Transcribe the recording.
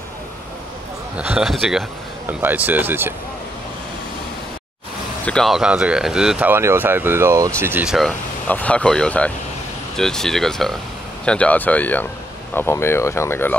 这个很白痴的事情。就刚好看到这个，就是台湾邮差不是都骑机车，然后法国邮差就是骑这个车，像脚踏车一样，然后旁边有像那个老。